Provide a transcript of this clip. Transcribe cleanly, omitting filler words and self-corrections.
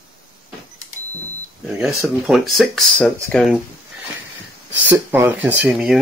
There we go, 7.6, so let's go and sit by the consumer unit.